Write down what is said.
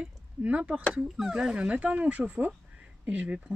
N'importe où. Donc là, je viens d'éteindre mon chauffe-eau et je vais prendre